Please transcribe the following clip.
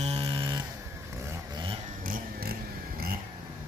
(no speech)